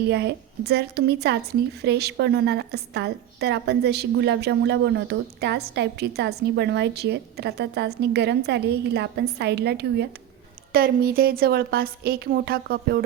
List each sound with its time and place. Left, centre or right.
0.1 s a woman's voice: right